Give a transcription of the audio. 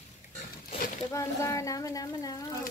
Dabanzar nama nama nama.